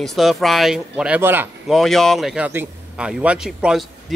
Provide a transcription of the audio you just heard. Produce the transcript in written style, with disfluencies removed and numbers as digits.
Stir fry, whatever lah, ngohiong, that kind of thing. You want cheap prawns,